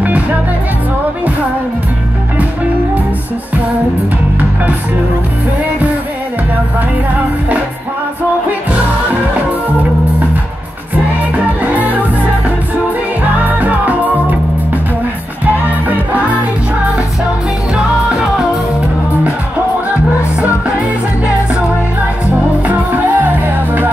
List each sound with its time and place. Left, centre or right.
11.3 s music: right
22.2 s music: right